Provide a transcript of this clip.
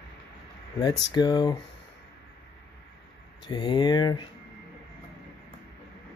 Let's go to here.